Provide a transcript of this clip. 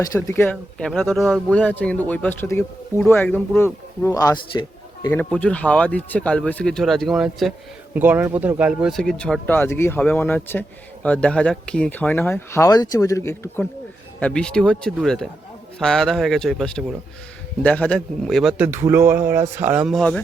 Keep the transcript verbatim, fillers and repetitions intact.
পাশটার দিকে ক্যামেরা তো বোঝা যাচ্ছে, কিন্তু ওই পাশটার দিকে পুরো একদম পুরো পুরো আসছে। এখানে প্রচুর হাওয়া দিচ্ছে। কালবৈশাখীর ঝড় আজকে মনে হচ্ছে, গরমের প্রথম কালবৈশাখীর ঝড়টা আজকেই হবে মনে হচ্ছে। এবার দেখা যাক কী হয় না হয়। হাওয়া দিচ্ছে প্রচুর, একটুক্ষণ হ্যাঁ, বৃষ্টি হচ্ছে দূরেতে, সায়াদা হয়ে গেছে ওই পাশটা পুরো। দেখা যাক, এবার তো ধুলো ওড়া আরম্ভ হবে।